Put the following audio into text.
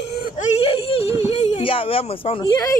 Ay, ay, ay, ay, ay. Ya, veamos, vámonos.